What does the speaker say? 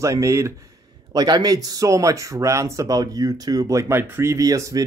I made. Like, I made so much rants about YouTube, like my previous